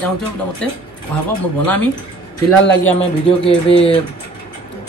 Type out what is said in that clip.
ଚାହୁଁଛ ବୋଲେ ମତେ କହେବ, ମୁଇଁ ବନାମି। ଫିଲହାଲ ଲାଗି ଆମେ ଭିଡ଼ିଓକେ ଏବେ।